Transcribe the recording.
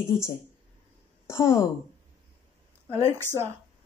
Dice Po. Alexa.